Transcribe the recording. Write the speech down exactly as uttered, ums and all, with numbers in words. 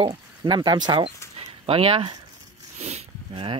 năm tám sáu. Bác nhá. Đấy.